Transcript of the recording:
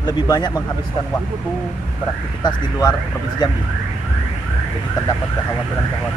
Lebih banyak menghabiskan waktu beraktivitas di luar Provinsi Jambi. Jadi terdapat kekhawatiran-kekhawatiran.